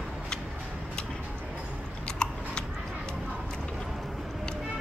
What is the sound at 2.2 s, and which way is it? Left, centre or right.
Biting, left.